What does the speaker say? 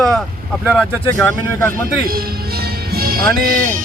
आपल्या राज्याचे ग्रामीण विकास मंत्री आणि